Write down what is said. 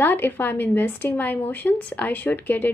That if I'm investing my emotions, I should get it.